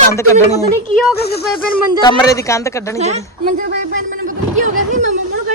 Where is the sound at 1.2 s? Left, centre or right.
Left.